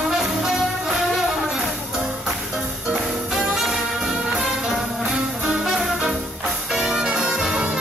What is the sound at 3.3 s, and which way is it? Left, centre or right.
Music, centre.